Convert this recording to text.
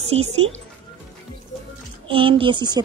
Sisi en 17.